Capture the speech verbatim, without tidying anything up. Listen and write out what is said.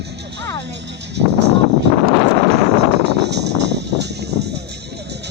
Ale.